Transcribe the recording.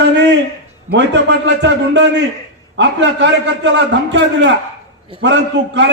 मोहिते पाटलाच्या गुंडांनी आपल्या कार्यकर्त्याला धमक्या दिल्या, परंतु.